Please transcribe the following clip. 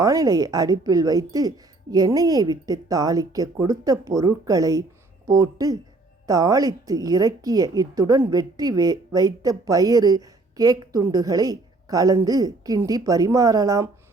வானிலையை அடுப்பில் வைத்து எண்ணெயை விட்டு தாளிக்க கொடுத்த பொருட்களை போட்டு தாளித்து இறக்கிய இத்துடன் வெட்டி வைத்த பயறு கேக் துண்டுகளை கலந்து கிண்டி பரிமாறலாம்.